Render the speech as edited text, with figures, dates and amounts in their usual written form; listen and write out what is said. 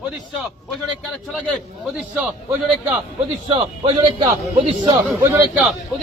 2500, 2500 টাকা, আরেকশো লাগে, 2500, 2500 টাকা, 2500, 2500 টাকা, 2500, 2500 টাকা।